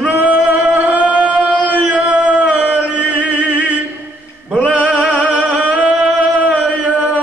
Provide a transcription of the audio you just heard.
Благая.